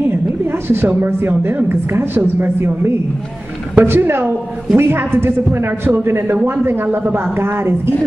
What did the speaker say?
Man, maybe I should show mercy on them because God shows mercy on me. But you know, we have to discipline our children. And the one thing I love about God is even